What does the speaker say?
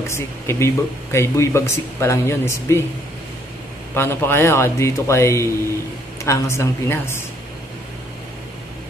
Bagsik. Kay Boy Bagsik pa lang yun, SB. Paano pa kaya dito kay Angas ng Pinas?